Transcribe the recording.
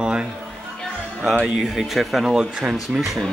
UHF analog transmission.